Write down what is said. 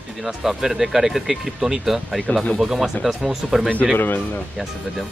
Din asta verde, care cred că e criptonită, adică dacă băgăm asta ne transformăm în Superman direct. Superman, da. Ia să vedem.